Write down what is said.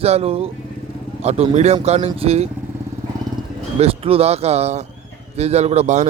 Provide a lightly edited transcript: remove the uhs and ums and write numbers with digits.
తేజాలు అటు మీడియం కాడ నుంచి బెస్ట్లు దాకా తేజాలు కూడా బాగానే.